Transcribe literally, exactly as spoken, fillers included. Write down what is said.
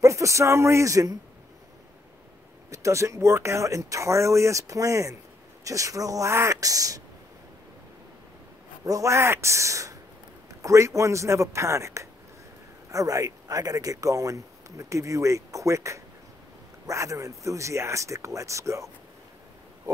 But for some reason, it doesn't work out entirely as planned. Just relax. Relax. The great ones never panic. All right, I gotta get going. I'm gonna give you a quick, rather enthusiastic let's go.